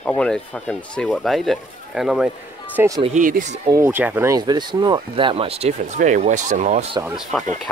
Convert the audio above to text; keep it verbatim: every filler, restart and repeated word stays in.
I want to fucking see what they do. And I mean, essentially here, this is all Japanese, but it's not that much different. It's very Western lifestyle. There's fucking